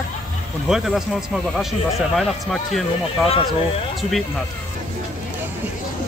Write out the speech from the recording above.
Und heute lassen wir uns mal überraschen, was der Weihnachtsmarkt hier in Loma Plata so zu bieten hat.